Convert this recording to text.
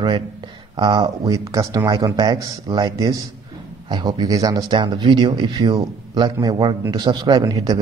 Android with custom icon packs like this. I hope you guys understand the video. If you like my work, then do subscribe and hit the